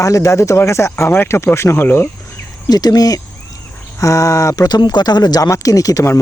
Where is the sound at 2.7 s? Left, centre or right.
Left.